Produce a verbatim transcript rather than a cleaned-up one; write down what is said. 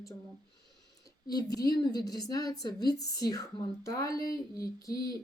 І він відрізняється від всіх манталій, які